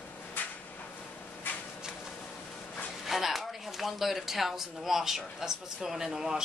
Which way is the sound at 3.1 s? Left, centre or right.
Centre.